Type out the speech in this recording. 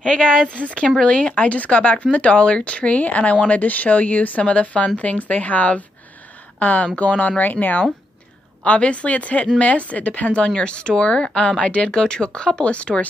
Hey guys, this is Kimberly. I just got back from the Dollar Tree and I wanted to show you some of the fun things they have going on right now. Obviously, it's hit and miss. It depends on your store. I did go to a couple of stores.